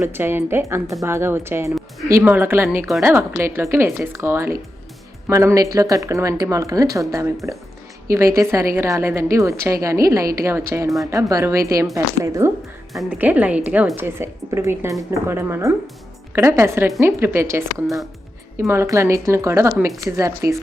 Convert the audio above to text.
వచ్చాయంటే అంత బాగా వచ్చాయన్నమాట. ఈ మొలకలన్నీ కూడా ఒక ప్లేట్లోకి వేసేసుకోవాలి. మనం నెట్లో కట్టుకున్న వంటి మొలకలను చూద్దాం ఇప్పుడు. ఇవైతే సరిగా రాలేదండి, వచ్చాయి కానీ లైట్గా వచ్చాయన్నమాట. బరువు అయితే ఏం పెట్టలేదు, అందుకే లైట్గా వచ్చేసాయి. ఇప్పుడు వీటిని అన్నిటిని కూడా మనం ఇక్కడ పెసరట్టుని ప్రిపేర్ చేసుకుందాం. ఈ మొలకలన్నిటిని కూడా ఒక మిక్సీ జార్.